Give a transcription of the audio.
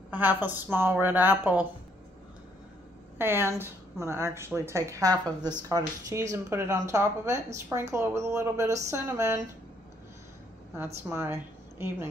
A half a small red apple. And I'm going to actually take half of this cottage cheese and put it on top of it and sprinkle it with a little bit of cinnamon. That's my evening.